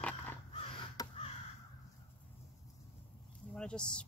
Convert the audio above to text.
You want to just